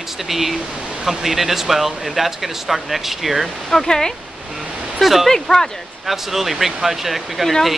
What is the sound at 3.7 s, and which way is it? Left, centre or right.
Speech, centre.